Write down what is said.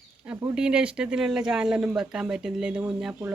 അപ്പൂട്ടീന്റെ ഇഷ്ടത്തിനുള്ള ചാനലൊന്നും വെക്കാൻ പറ്റുന്നില്ല. ഇത് കുഞ്ഞാപ്പുള്ള.